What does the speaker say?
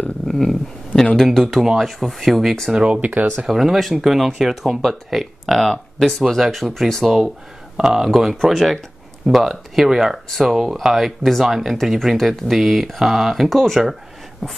Didn't do too much for a few weeks in a row because I have renovation going on here at home. But hey, this was actually pretty slow going project, but here we are. So I designed and 3D printed the enclosure.